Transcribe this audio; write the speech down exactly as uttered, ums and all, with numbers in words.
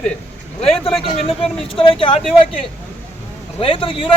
రైతులకి విన్నపం ఇచ్చుకోలేక ఆర్డీఓకి రైతులకు యూరియా.